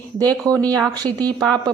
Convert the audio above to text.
देखोनिया क्षिती पाप.